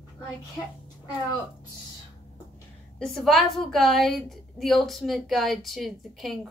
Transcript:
I kept out the Survival Guide, the Ultimate Guide to the King.